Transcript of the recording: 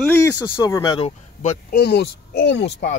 Least a silver medal, but almost, almost positive.